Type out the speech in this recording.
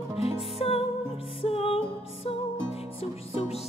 So, so, so, so, so.